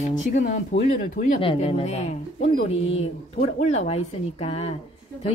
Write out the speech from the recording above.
지금은 보일러를 돌렸기 때문에 온돌이 올라와 있으니까 더.